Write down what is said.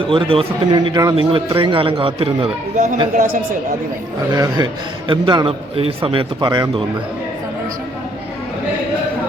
ഒരു ദിവസത്തിന് വേണ്ടിയിട്ടാണ് നിങ്ങൾ ഇത്രയും കാലം കാത്തിരുന്നത്. വിവാഹ മംഗളാശംസകൾ ആദ്യമായി. അതെ. എന്താണ് ഈ സമയത്ത് പറയാൻ തോന്നുന്നത്? സന്തോഷം.